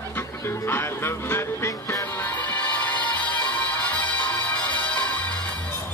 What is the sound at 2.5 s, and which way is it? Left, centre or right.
Music, centre.